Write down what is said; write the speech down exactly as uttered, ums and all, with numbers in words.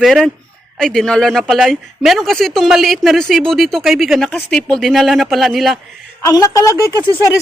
Ay, dinala na pala. Meron kasi itong maliit na resibo dito, kaibigan, naka-staple, dinala na pala nila. Ang nakalagay kasi sa